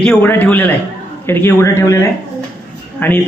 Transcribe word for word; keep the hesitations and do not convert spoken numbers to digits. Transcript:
खिडकी उघडं ठेवलेलं आहे, खिडकी उघडं ठेवलेलं आहे आणि.